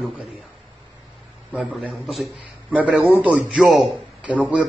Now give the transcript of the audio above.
Peluquería. No hay problema. Entonces, me pregunto yo, que no pude.